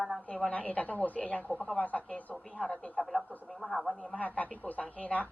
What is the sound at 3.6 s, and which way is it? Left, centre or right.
Speech, centre.